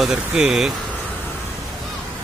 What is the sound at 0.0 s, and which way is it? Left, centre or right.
Speech, centre.